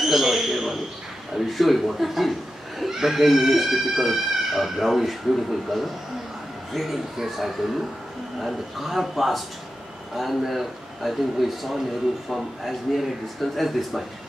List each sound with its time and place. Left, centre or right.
0.0 s a man's voice: centre